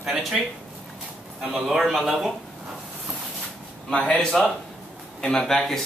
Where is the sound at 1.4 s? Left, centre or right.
Centre.